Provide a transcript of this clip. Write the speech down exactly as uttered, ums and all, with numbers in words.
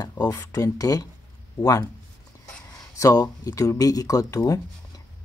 Of twenty-one. So it will be equal to.